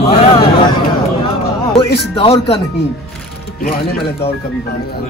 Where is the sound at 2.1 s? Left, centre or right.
Left.